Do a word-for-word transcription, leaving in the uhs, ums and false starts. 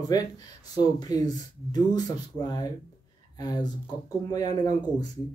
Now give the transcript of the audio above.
Of it. So please do subscribe as Gogo Moyane kaNkosi.